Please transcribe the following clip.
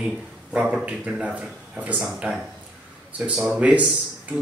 Proper treatment after some time. So it's always two.